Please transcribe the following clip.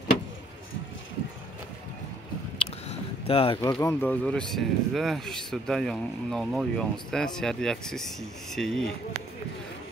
Так, вагон 2013 600 00 11 133.